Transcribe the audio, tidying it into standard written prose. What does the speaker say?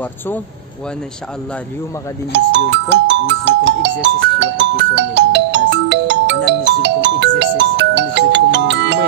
صورتو، وأنا ان شاء الله اليوم غادي ننزل لكم exercice. شي واحد كيسولني النحاس، أنا ننزل لكم exercice، ننزل لكم. المهم.